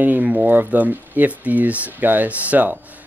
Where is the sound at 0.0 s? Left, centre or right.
Right.